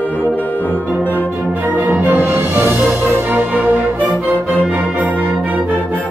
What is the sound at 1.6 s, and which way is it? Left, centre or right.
Music, right.